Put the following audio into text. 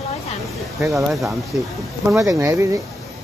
130 แพ็คละ130มันมาจากไหนพี่นี่?